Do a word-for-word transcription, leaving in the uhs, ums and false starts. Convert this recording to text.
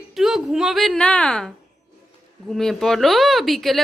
একটুও ঘুমাবে না, ঘুমিয়ে পড়ো বিকেলে।